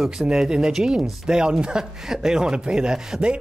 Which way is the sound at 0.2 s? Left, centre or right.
Centre.